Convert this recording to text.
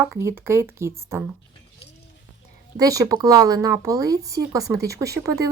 Від Кейт Кідстон. Дещо поклали на полиці, косметичку ще подивилися.